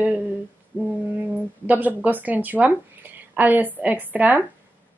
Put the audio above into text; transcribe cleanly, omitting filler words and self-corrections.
dobrze go skręciłam, ale jest ekstra.